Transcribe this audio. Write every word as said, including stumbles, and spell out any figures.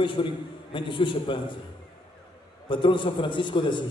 Uéxurhini méndu ixu xepantsï. Patrón San Francisco de Asís.